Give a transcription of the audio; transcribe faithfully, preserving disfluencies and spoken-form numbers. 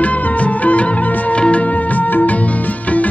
(no speech)